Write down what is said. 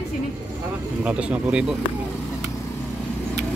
650.000.